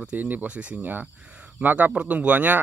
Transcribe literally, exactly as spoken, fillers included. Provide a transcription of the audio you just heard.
Seperti ini posisinya, maka pertumbuhannya.